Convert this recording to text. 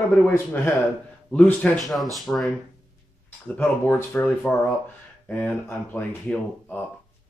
A bit away from the head, loose tension on the spring, the pedal board's fairly far up, and I'm playing heel up.